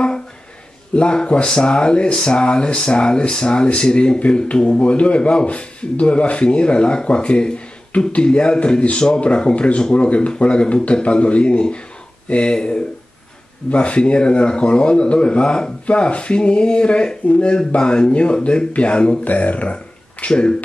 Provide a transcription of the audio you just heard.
L'acqua sale, sale, sale, sale, si riempie il tubo. E dove va a finire l'acqua che tutti gli altri di sopra, compreso quella che butta i pannolini, va a finire nella colonna? Dove va? Va a finire nel bagno del piano terra, cioè il